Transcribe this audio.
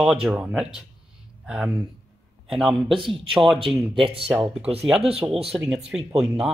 Charger on it, and I'm busy charging that cell because the others are all sitting at 3.9.